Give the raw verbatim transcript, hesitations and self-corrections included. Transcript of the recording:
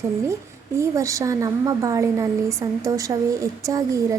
ಚೆಲ್ಲಿ ಈ ವರ್ಷ ನಮ್ಮ ಬಾಳಿನಲ್ಲಿ ಸಂತೋಷವೇ ಹೆಚ್ಚಾಗಿ ಇರಲಿ.